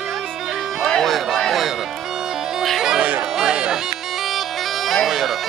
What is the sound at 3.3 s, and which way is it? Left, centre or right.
Bagpipes, centre.